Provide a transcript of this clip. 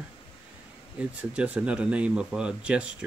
It's just another name of gesture.